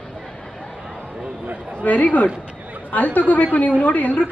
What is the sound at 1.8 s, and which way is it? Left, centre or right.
A woman's voice, left.